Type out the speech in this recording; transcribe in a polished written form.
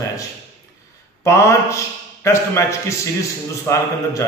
Match, 5 test match की series Hindustan के अंदर।